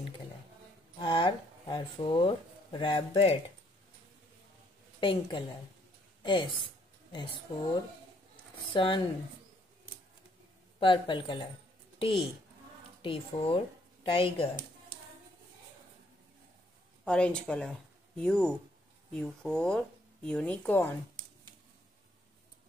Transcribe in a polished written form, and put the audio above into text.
Color. R, R for rabbit, pink color. S, S for sun, purple color. T, T for tiger, orange color. U, U for unicorn.